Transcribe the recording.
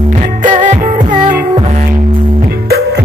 Karawang.